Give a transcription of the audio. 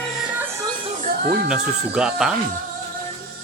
Uy, nasusugatan.